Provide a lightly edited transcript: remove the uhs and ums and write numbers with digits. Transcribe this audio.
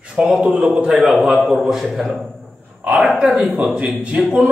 সমতুল্য কোথায় ব্যবহার করব সেখানে। আর একটা দিক হচ্ছে যে কোনো